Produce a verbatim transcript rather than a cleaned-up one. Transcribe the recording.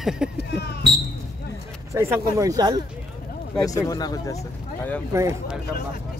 Sa isang commercial? Just muna ako, just. Kaya, May- welcome back.